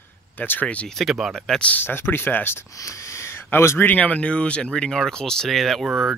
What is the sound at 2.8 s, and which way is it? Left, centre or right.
Wheeze, left.